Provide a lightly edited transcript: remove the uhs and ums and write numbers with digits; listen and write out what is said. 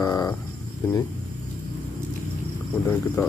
ini, kemudian kita